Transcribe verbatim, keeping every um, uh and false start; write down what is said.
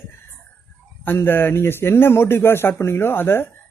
அந்த நீங்கள் என்ன மோட்டிவ்க்காக ஸ்டார்ட் பண்ணீங்களோ அதை.